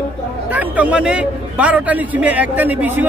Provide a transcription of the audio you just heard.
Time tongmani 12ta ni simi 1ta ni bisingo.